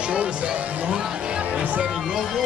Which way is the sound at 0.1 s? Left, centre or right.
Right.